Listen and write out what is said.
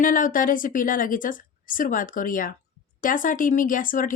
न लावता रेसिपीला लगेचच सुरुवात करूया. त्यासाठी मी गॅसवर.